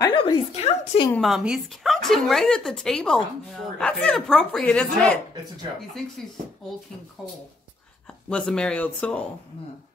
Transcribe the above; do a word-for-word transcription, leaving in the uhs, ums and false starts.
I know, but he's counting, Mom. He's counting right at the table. That's okay. Inappropriate, isn't it? It's a joke. He thinks he's Old King Cole. Was a merry old soul. Yeah.